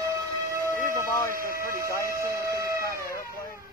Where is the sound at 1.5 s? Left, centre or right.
Right.